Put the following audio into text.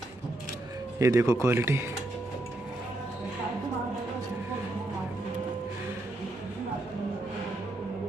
ये देखो क्वालिटी।